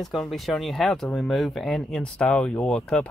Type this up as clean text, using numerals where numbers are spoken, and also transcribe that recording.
It's going to be showing you how to remove and install your cup